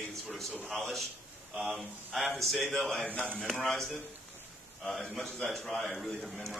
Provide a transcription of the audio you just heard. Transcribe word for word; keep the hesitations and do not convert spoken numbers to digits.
Sort of so polished. Um, I have to say, though, I have not memorized it. Uh, as much as I try, I really have memorized.